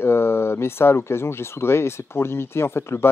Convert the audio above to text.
Mais ça, à l'occasion, je les souderai et c'est pour limiter en fait le bas.